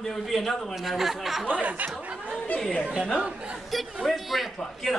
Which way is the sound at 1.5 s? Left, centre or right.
Right.